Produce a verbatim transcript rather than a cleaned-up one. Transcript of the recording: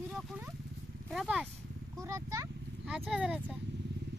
Hero कुण? प्रभास। कुराचा? आचो रचा।